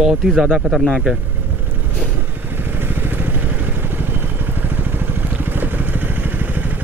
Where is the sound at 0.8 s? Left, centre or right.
Centre.